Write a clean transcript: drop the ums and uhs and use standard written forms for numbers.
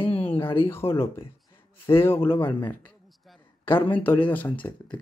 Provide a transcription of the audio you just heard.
Garijo López, CEO Global Merck. Carmen Toledo Sánchez,